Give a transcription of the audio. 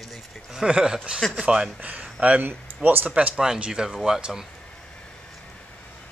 Leave people out. Fine. What's the best brand you've ever worked on?